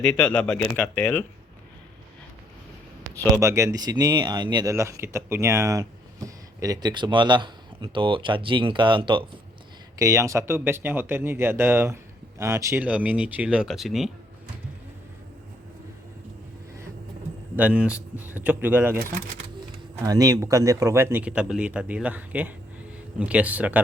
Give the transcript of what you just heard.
Jadi itu adalah bahagian katil. So bahagian di sini, ini adalah kita punya elektrik semua lah, untuk charging ke, untuk, okay, yang satu bestnya hotel ni dia ada chiller, mini chiller kat sini. Dan sejuk juga lah guys. Ni bukan dia provide, ni kita beli tadi lah. Okay. In case rakan.